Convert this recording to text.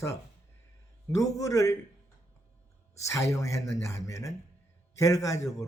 누구를 사용했느냐 하면은 결과적으로.